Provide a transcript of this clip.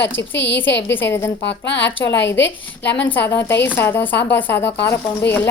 Chips ஈஸியாக எப்படி செய்கிறதுன்னு பார்க்கலாம். ஆக்சுவலாக இது லெமன் சாதம், தயிர் சாதம், சாம்பார் சாதம், காரக்குழம்பு எல்லா.